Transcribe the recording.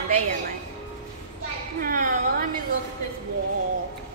They in like, well, let me look at this wall.